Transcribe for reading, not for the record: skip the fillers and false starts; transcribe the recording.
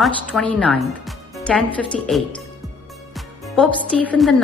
March 29, 1058. Pope Stephen